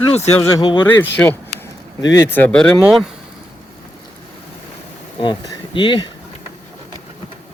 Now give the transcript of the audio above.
Я вже говорив, що дивіться, беремо. От, і